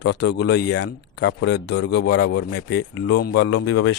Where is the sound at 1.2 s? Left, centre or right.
Left.